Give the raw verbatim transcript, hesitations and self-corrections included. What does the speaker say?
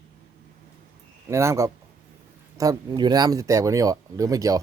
ในน้ำกับ ถ้าอยู่ในน้ำมันจะแตกแบบนี้เหรอหรือไม่เกี่ยว